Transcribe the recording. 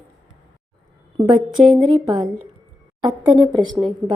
ಬಚೇಂದ್ರಿ ಪಾಲ್. 10ನೇ ಪ್ರಶ್ನೆ.